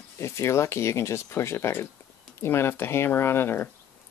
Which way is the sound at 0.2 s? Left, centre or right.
Left.